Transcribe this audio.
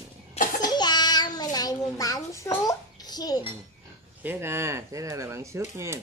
Xé ra mà này bạn suốt. Ừ. Xé ra là bạn xước nha.